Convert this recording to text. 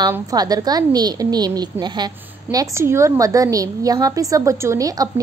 Father का name लिखना है। Next your mother name, यहाँ पे सब बच्चों ने अपने।